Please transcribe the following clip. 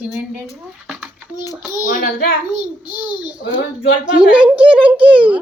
কি নেঙ্কি নেঙ্কি।